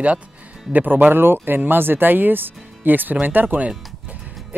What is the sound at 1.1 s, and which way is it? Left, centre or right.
Speech, right.